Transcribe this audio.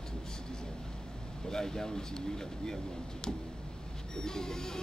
To citizens. But I guarantee you that we are going to do everything.